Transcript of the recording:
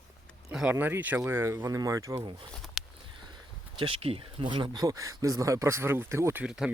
Гарна річ, але вони мають вагу. Тяжкі. Можна було, не знаю, просверлити отвір там.